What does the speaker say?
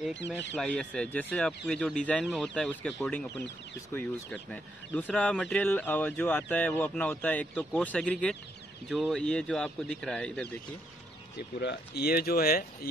एक में fly ash है। जैसे आपके जो डिज़ाइन में होता है उसके अकॉर्डिंग अपन इसको यूज़ करते हैं। दूसरा मटेरियल जो आता है वो अपना होता है एक तो कोर्स एग्रीगेट, जो ये जो आपको दिख रहा है इधर देखिए, ये पूरा ये जो है।